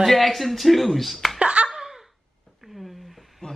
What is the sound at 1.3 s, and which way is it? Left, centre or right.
Laughter, right.